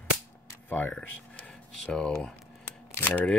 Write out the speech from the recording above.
Fires. So there it